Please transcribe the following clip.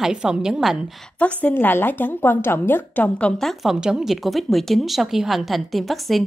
Hải Phòng nhấn mạnh, vaccine là lá chắn quan trọng nhất trong công tác phòng chống dịch COVID-19 sau khi hoàn thành tiêm vaccine.